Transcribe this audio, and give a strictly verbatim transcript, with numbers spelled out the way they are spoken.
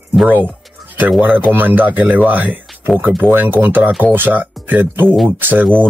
Bro, te voy a recomendar que le baje, porque puedes encontrar cosas que tú seguro.